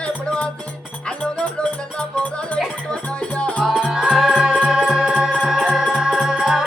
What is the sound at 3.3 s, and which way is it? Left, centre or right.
Music, left.